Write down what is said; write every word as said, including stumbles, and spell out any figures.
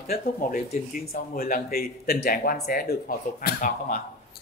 Kết thúc một liệu trình chuyên sâu mười lần thì tình trạng của anh sẽ được hồi phục hoàn toàn không ạ?